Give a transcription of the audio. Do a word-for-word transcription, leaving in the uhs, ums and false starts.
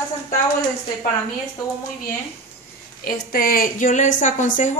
Centavos, este, para mí estuvo muy bien. Este, yo les aconsejo.